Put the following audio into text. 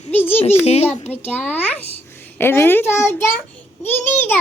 Bici bici yapacağız. Evet. Sonra yine.